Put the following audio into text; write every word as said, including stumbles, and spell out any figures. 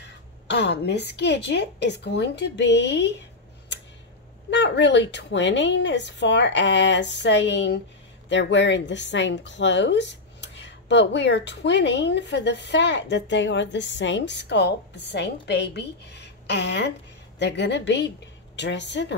Uh, Miss Gidget is going to be not really twinning as far as saying they're wearing the same clothes, but we are twinning for the fact that they are the same sculpt, the same baby, and they're gonna be dressing